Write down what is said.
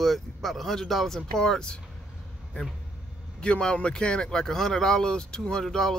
About $100 in parts, and give my mechanic like $100, $200.